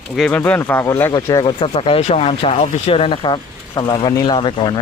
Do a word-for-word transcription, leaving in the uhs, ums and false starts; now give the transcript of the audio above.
โอเคเพื่อนๆ ฝากกดไลค์กดแชร์กด subscribe ช่องอาร์มชา Official ด้วยนะครับสำหรับวันนี้ลาไปก่อน.